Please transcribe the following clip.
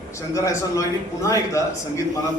शंकर एहसान लॉयनी पुन्हा एकदा संगीत मला.